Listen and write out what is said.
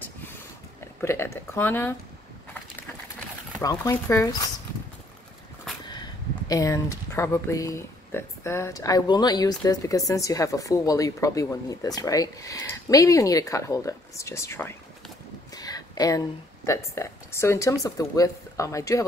And put it at the corner. Round coin purse. And probably that's that. I will not use this because since you have a full wallet, you probably won't need this, right? Maybe you need a card holder. Let's just try. And that's that. So in terms of the width, I do have